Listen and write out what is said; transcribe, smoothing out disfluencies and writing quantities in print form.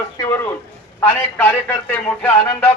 वस्तीवरून अनेक कार्यकर्ते मोठ्या आनंदात.